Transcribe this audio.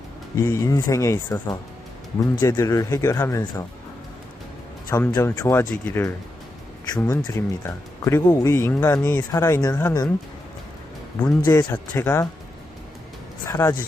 이 인생에 있어서 문제들을 해결하면서 점점 좋아지기를 주문드립니다. 그리고 우리 인간이 살아있는 한은 문제 자체가 사라지지.